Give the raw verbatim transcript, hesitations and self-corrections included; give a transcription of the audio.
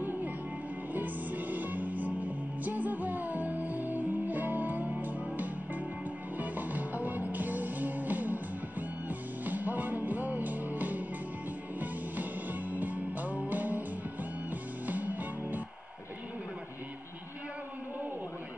This is Jezebel in hell. I wanna kill you. I wanna blow you away. シングルマッチいちラウンドを行い。